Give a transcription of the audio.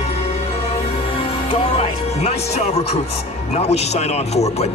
All right, nice job, recruits. Not what you signed on for, but